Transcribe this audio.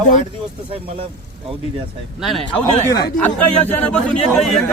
8 दिवस तर साहेब मला अवधी द्या साहेब. नाही नाही, अवधी नाही. आता या क्षणापासून एक एक.